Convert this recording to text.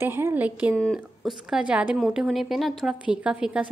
हैं, लेकिन उसका ज़्यादा मोटे होने पे ना थोड़ा फीका फीका।